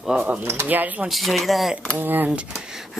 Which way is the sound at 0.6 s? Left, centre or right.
Right.